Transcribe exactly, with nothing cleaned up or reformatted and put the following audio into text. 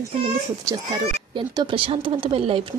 పనులన్నీ పూర్తి చేస్తారు. ఎంతో ప్రశాంతవంతమైన లైఫ్ని.